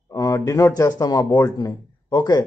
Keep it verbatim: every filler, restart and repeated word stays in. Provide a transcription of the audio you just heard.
Denote చేస్తాం ఆ బోల్ట్ని. Okay.